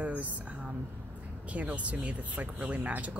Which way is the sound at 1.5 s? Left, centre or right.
Right.